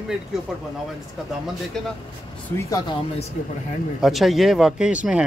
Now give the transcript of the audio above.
Made के ऊपर बना हुआ है। इसका दामन देखे ना, सुई का काम है इसके ऊपर, हैंडमेड। अच्छा, ये वाकई इसमें।